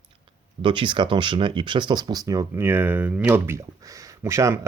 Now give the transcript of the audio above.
Dociska tą szynę i przez to spust nie odbijał. Musiałem